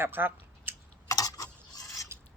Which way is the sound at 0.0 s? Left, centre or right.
Right.